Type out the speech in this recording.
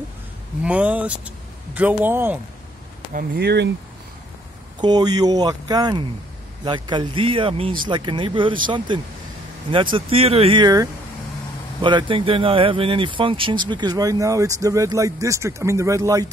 Must go on. I'm here in Coyoacan. La Alcaldía means like a neighborhood or something. And that's a theater here. But I think they're not having any functions because right now it's the red light district. I mean the red light.